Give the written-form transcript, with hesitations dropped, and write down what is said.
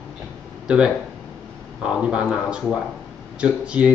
对不对？好，你把它拿出来，就接。